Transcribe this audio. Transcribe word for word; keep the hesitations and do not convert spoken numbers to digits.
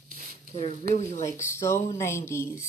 that are really like so nineties.